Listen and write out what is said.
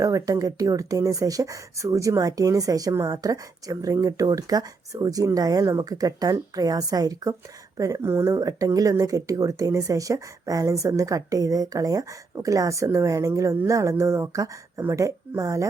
വട്ടം കെട്ടി കൊടുത്തതിന് ശേഷം സൂചി മാറ്റിയതിന് ശേഷം മാത്രം ജമ്പ് റിങ് ഇട്ട് കൊടുക്കുക. സൂചി ഉണ്ടായാൽ നമുക്ക് കെട്ടാൻ പ്രയാസമായിരിക്കും. അപ്പോൾ 3 വട്ടെങ്കിലും ഒന്ന് കെട്ടി കൊടുത്തതിന് ശേഷം ബാലൻസ് ഒന്ന് കട്ട് ചെയ്ത് കളയാം. നമുക്ക് ലാസ്റ്റ് ഒന്ന് വേണമെങ്കിൽ ഒന്ന് അളന്ന് നോക്കാം നമ്മുടെ മാല.